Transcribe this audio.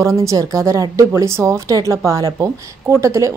ചോറൊന്നും ചേർക്കാതെ ഒരു അടിപൊളി സോഫ്റ്റ് ആയിട്ടുള്ള പാലപ്പവും കൂട്ടത്തിൽ.